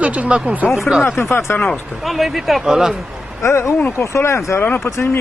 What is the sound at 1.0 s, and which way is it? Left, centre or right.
Speech, left.